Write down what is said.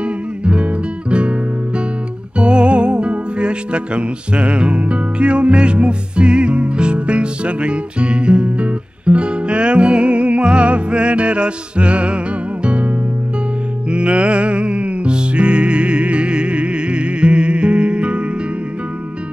Ouve esta canção que eu mesmo fiz pensando em ti. É uma veneração, Nancy.